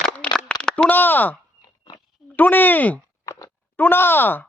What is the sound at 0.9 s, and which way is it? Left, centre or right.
Speech, left.